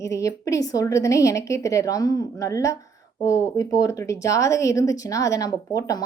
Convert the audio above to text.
இது எப்படி சொல்கிறதுனே எனக்கே தெரியாது. நல்லா இப்போ ஒருத்தருடைய ஜாதகம் இருந்துச்சுன்னா அதை நம்ம போட்டோமா.